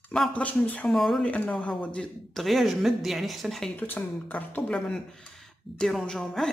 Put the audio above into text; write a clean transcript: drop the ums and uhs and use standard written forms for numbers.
ما نقدرش نمسحو ما والو لأنه هو دغيا جمد، يعني حتى نحيدو تنكرطو بلا ما نديرونجاو معاه.